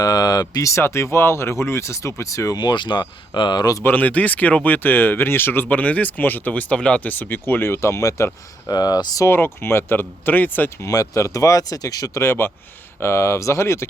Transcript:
50-й вал, регулюється ступицею, можна розборні диски робити. Вірніше, розборний диск можете виставляти собі колію там метр 40, метр 30, метр 20, якщо треба. Взагалі такі.